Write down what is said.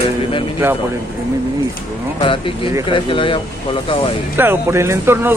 Primer ministro. Claro, por el primer ministro, ¿no? Para ti, ¿quién crees que lo haya colocado ahí? Claro, por el entorno.